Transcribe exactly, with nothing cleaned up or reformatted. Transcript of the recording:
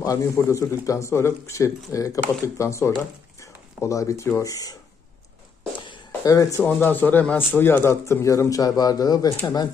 Alüminyum folyo sürdükten sonra, şey, e, kapattıktan sonra olay bitiyor. Evet, ondan sonra hemen sıvı yağ da attım yarım çay bardağı ve hemen.